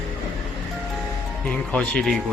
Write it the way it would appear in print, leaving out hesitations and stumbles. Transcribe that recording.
여긴 거실이고.